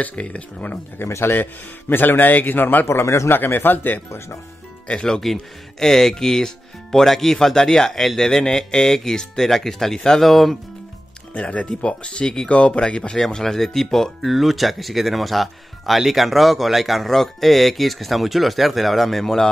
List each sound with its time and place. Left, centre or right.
0.0 s speech: left
1.0 s a man's voice: left
1.3 s a man's voice: left
3.3 s a man's voice: left
4.8 s speech: centre
5.2 s speech: centre
11.3 s speech: left
13.2 s speech: centre
14.2 s speech: centre